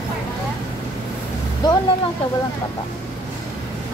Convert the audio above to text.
Doon na lang sa walang taba.